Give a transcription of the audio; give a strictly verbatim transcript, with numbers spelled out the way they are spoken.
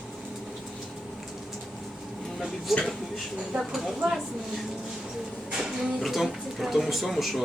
На бігбордах повішені. Так от, власне, от, мені При тому, при тому всьому, що.